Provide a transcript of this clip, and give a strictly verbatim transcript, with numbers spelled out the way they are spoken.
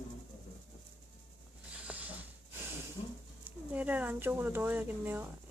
얘를 안쪽으로 넣어야겠네요.